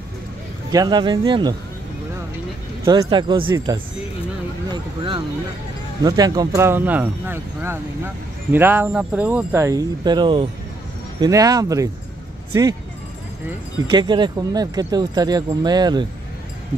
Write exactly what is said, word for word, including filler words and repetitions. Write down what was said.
¿Qué andas vendiendo? Todas estas cositas. Sí, y no, no he comprado nada. ¿No te han comprado nada? No he comprado nada. Mira, una pregunta, y, pero ¿tienes hambre? ¿Sí? Sí. ¿Y qué quieres comer? ¿Qué te gustaría comer?